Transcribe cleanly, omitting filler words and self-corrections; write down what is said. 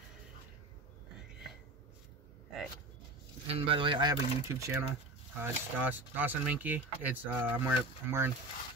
Hey. And by the way, I have a YouTube channel. It's Dawson Minke. It's I'm wearing.